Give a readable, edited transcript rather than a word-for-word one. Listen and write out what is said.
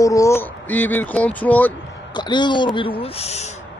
Doğru iyi bir kontrol. Kaleye doğru bir vuruş.